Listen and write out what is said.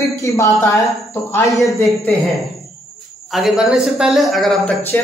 की बात आए तो आइए देखते हैं। आगे बढ़ने से पहले अगर अब तक चैनल